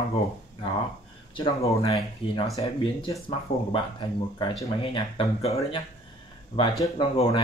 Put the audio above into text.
Dongle đó, chiếc dongle này thì nó sẽ biến chiếc smartphone của bạn thành một cái chiếc máy nghe nhạc tầm cỡ đấy nhá. Và chiếc dongle này.